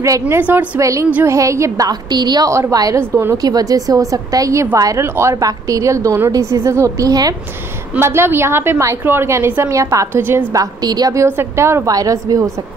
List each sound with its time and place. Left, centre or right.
0.0 s a woman's voice: right
0.4 s a woman's voice: right
0.7 s a woman's voice: right
1.9 s a woman's voice: right
2.5 s a woman's voice: right
3.0 s a woman's voice: right
3.3 s a woman's voice: right
5.0 s a woman's voice: right
8.0 s a woman's voice: right
10.5 s a woman's voice: right
11.2 s a woman's voice: right
11.9 s a woman's voice: right